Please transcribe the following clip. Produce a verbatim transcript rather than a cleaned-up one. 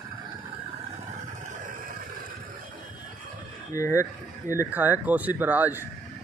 ये है, ये लिखा है कोसी बराज।